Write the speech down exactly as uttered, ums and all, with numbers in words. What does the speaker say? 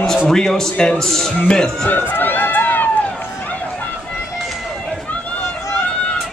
Rios, and Smith.